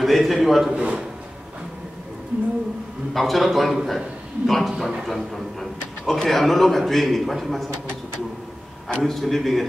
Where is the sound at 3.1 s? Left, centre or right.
Centre.